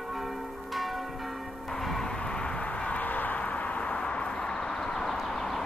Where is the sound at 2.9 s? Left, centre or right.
Left.